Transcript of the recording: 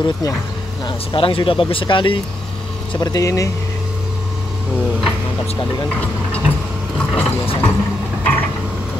Surutnya. Nah, sekarang sudah bagus sekali seperti ini. Mantap sekali kan? Luar biasa.